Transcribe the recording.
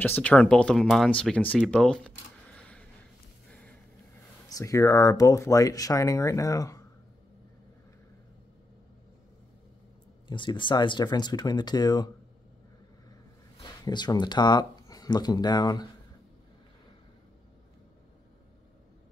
Just to turn both of them on so we can see both. So here are both lights shining right now. You can see the size difference between the two. Here's from the top, looking down.